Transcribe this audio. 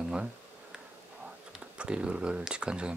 좀 더 preview를 직관적인.